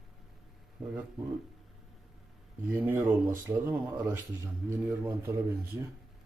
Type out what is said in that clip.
Fakat bu yeniyor olması lazım ama araştıracağım. Yeniyor mantara benziyor.